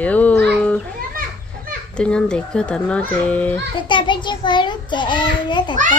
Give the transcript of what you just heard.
Tôi nhận để cơ tao nó thì.